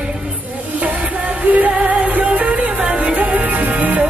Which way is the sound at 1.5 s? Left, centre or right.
Right.